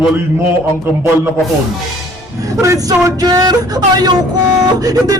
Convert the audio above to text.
Walin mo ang kambal na katol. Red Soldier! Ayoko! Hindi.